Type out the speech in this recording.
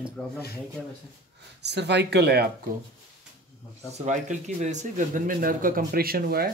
Problem है क्या वैसे? सर्वाइकल है आपको। मतलब सर्वाइकल की वजह से गर्दन में नर्व का कंप्रेशन हुआ है।